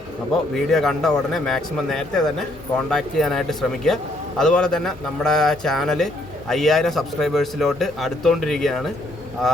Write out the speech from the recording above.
അപ്പോൾ വീഡിയോ കണ്ട ഉടനെ മാക്സിമം നേരത്തെ തന്നെ കോൺടാക്ട് ചെയ്യാനായിട്ട് ശ്രമിക്കുക. അതുപോലെ തന്നെ നമ്മുടെ ചാനൽ 5000 സബ്സ്ക്രൈബേഴ്സിലോട്ട് അടുത്തുകൊണ്ടിരിക്കുകയാണ്.